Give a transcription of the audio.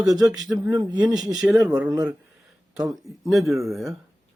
Bakacak işte bilmiyorum yeni şeyler var. Onlar tam ne diyor oraya?